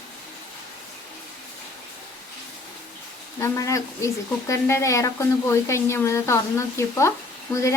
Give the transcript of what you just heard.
നമ്മുടെ കുക്കറിന്റെ എയറൊക്കെ ഒന്ന് പോയി കഴിഞ്ഞ് നമ്മൾ തുറന്ന് നോക്കിയപ്പോൾ മുതിര.